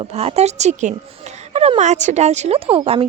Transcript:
ভাত আর চিকেন, আর মাছ ডাল ছিল, তো আমি।